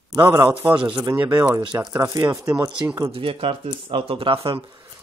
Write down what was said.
Dobra, otworzę, żeby nie było już. Jak trafiłem w tym odcinku dwie karty z autografem.